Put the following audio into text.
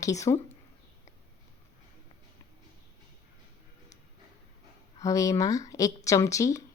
નાખીશું. હવે એમાં 1 ચમચી.